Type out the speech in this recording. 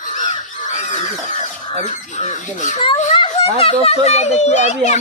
अभी हाँ दोस्तों, ये देखिए अभी हम।